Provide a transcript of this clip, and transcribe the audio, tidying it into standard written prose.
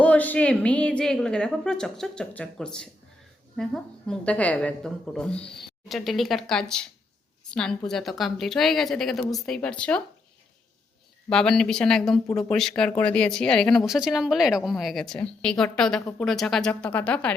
বসে মেজে এগুলোকে দেখো পুরো চকচক চকচক করছে, দেখো মুখ দেখা যাবে একদম পুরো। এটা ডেলিকার কাজ, স্নান পূজা তো কমপ্লিট হয়ে গেছে, দেখে তো বুঝতেই পারছো। বাবানের বিছানা একদম পুরো পরিষ্কার করে দিয়েছি, আর এখানে বসেছিলাম বলে এরকম হয়ে গেছে। এই ঘরটাও দেখো পুরো ঝাঁকাঝাক তকাতক। আর